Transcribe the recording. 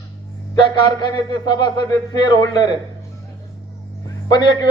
त्या कारखान्याचे सभासद आहेत, शेअर होल्डर आहेत. पण एक.